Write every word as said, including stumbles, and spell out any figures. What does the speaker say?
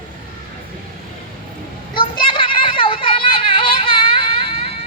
तुमच्या घरात शौचालय आहे का?